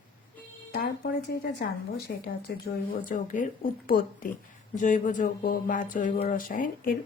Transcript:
তারপরে যেটা জানবো সেটা হচ্ছে জৈব যৌগের উৎপত্তি। জৈব যৌগ বা জৈব রসায়ন এর